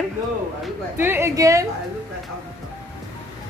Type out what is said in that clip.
No, I look like Do it again. I look like Avatar.